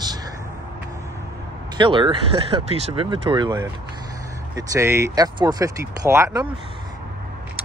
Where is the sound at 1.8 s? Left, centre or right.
Centre.